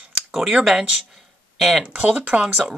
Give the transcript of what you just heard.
Go to your bench and pull the prongs out.